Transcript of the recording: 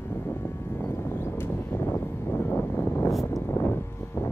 (no speech)